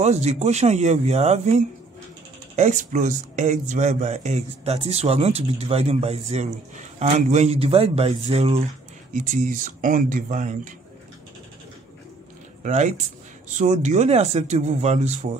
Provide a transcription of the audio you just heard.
Because the equation here we are having x plus x divided by x, that is, we are going to be dividing by 0, and when you divide by 0, it is undefined, right? So the only acceptable values for